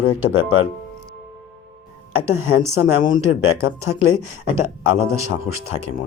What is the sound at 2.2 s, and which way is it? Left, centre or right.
Speech, centre.